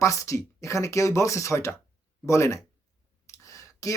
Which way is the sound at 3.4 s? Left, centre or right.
Left.